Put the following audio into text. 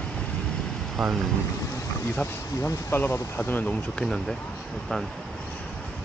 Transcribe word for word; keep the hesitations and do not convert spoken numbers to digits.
한 이십, 이삼십 달러라도 받으면 너무 좋겠는데 일단.